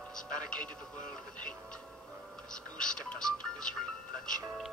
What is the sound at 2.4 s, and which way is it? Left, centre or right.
Speech, centre.